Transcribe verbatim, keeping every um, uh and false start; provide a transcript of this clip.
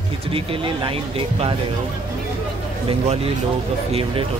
खिचड़ी के लिए लाइन देख पा रहे हो, बंगाली लोगों का फेवरेट।